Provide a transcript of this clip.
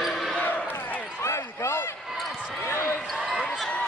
There you go.